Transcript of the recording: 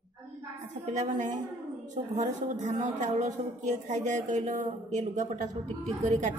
ଆଚ୍ଛା ପିଲାମାନେ, ସବୁ ଘରେ ସବୁ ଧାନ ଚାଉଳ ସବୁ କିଏ ଖାଇଯାଏ କହିଲ? କିଏ ଲୁଗାପଟା ସବୁ ଟିକ୍ ଟିକ୍ କରି କାଟି।